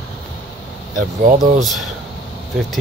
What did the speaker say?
Of all those 15